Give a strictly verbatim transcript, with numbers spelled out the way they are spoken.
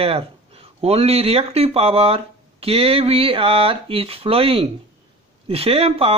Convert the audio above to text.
Only reactive power K V R is flowing. The same power.